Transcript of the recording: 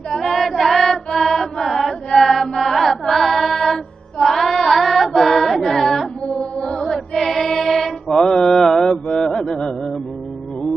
గ ద ప మ గ మ ప పావనమూర్తే. పావనము.